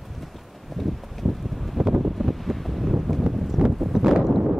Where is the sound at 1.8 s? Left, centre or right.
Centre.